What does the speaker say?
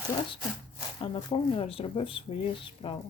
Ласка, а наповнювач зробив свою справу.